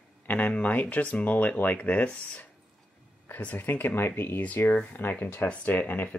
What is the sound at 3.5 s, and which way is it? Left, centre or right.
Speech, left.